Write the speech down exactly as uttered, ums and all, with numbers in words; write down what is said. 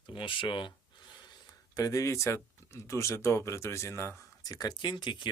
Тому що придивіться дуже добре, друзі, на ці картинки, які.